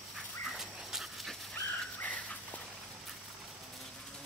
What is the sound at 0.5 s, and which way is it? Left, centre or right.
Dog, centre.